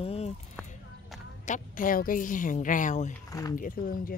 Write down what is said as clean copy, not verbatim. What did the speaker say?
Cắt theo cái hàng rào, nhìn dễ thương chưa?